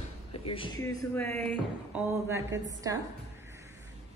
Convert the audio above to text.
Put your shoes away, all of that good stuff.